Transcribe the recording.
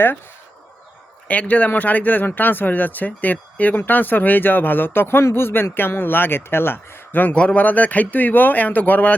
এক জেলার মানুষ আরেক জেলায় যখন ট্রান্সফার হয়ে যাচ্ছে, তো এরকম ট্রান্সফার হয়ে যাওয়া ভালো, তখন বুঝবেন কেমন লাগে ঠেলা। যখন ঘর ভাড়া দিয়ে খাইতে হইব, এখন তো ঘর ভাড়া।